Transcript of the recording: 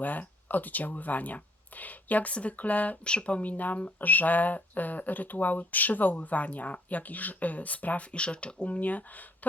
Oddziaływania. Jak zwykle przypominam, że rytuały przywoływania jakichś spraw i rzeczy u mnie to